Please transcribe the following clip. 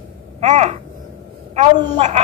Ha. Ông.